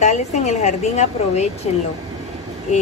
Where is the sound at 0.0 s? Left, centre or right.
Centre.